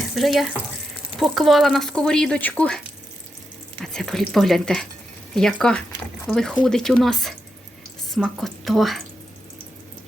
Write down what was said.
Вже я поклала на сковорідочку. А це погляньте, яка виходить у нас смакота.